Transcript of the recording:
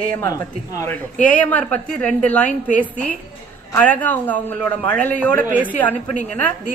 AMR பத்தி. AMR பத்தி 2 line பேசி அழகா அவங்க அவங்களோட மழலையோட பேசி அனுப்புனீங்கன்னா.